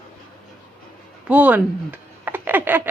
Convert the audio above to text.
พู้น